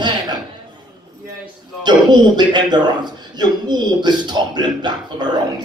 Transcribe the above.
Yes, Lord. You move the endurance. You move the stumbling block from around.